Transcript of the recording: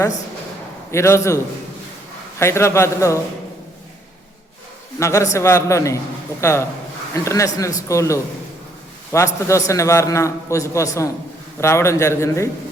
ఈరోజు హైదరాబాద్లో నగర శివారులోని ఒక ఇంటర్నేషనల్ స్కూలు వాస్తుదోష నివారణ పూజ కోసం రావడం జరిగింది.